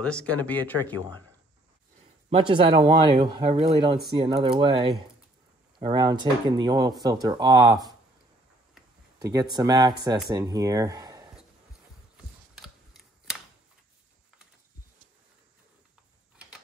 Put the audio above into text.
This is going to be a tricky one. Much as I don't want to, I really don't see another way around taking the oil filter off to get some access in here.